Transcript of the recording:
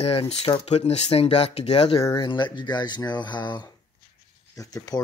And start putting this thing back together and let you guys know how, if the